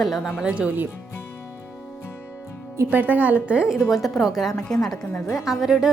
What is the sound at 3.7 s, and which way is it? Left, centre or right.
A woman's voice, centre.